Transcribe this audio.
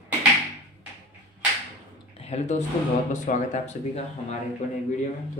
Hello दोस्तों, बहुत बहुत स्वागत है आप सभी का हमारे एक नए वीडियो में। तो।